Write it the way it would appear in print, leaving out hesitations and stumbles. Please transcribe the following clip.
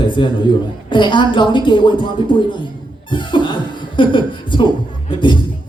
ส่เสื้อหนูอยู่ไหม ไรอันร้องลิเกอวยพรพี่ปุ้ยหน่อย ถูก ไม่ติด